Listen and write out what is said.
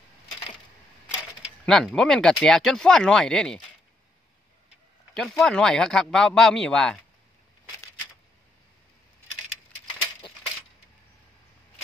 นั่น บ่แม่นกระแตก จนฟ้อนน้อยเด้นี่ จนฟ้อนน้อยคักๆ บ่าวมีว่า